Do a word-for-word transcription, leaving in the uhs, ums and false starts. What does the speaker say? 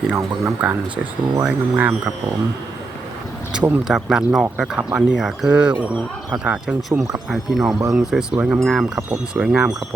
พี่น้องเบิ่งน้ำกันสวยๆงามๆครับผม ชมจากด้านนอกนะครับ อันนี้ก็คือองค์พระธาตุเชิงชุมครับให้พี่น้องเบิ่งสวยๆงามๆครับผมสวยงามครับผม.